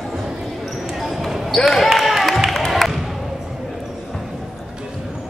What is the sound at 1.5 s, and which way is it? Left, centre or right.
Speech, centre.